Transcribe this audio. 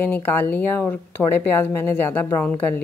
निकाल लिया और थोड़े प्याज मैंने ज़्यादा ब्राउन कर लिया।